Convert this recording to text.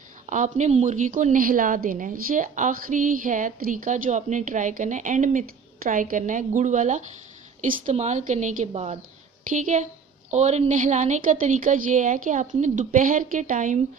आपने मुर्गी को नहला देना है। ये आखिरी है तरीका जो आपने ट्राई करना है, एंड में ट्राई करना है गुड़ वाला इस्तेमाल करने के बाद, ठीक है। और नहलाने का तरीका ये है कि आपने दोपहर के टाइम।